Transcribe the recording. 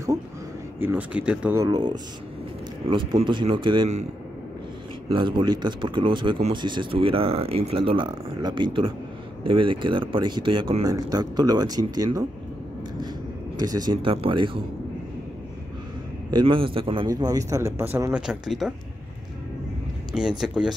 Y nos quite todos los puntos y no queden las bolitas, porque luego se ve como si se estuviera inflando la pintura. Debe de quedar parejito, ya con el tacto le van sintiendo que se sienta parejo. Es más, hasta con la misma vista le pasan una chanclita y en seco ya.